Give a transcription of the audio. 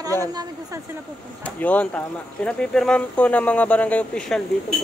Alam namin kung saan sila pupunta. Yun, tama. Pinapipirma po ng mga barangay official dito po.